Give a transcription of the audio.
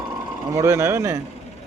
అమ్ముడు పోయినావే?